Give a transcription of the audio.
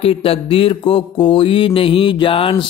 की तकदीर को कोई नहीं जान।